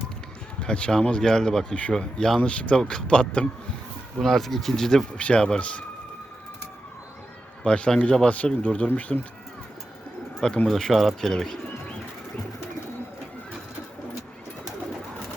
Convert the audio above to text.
Kaçağımız geldi bakın şu. Yanlışlıkla kapattım. Bunu artık ikincide şey yaparız. Başlangıca basacağım, durdurmuştum. Bakın burada şu Arap kelebek.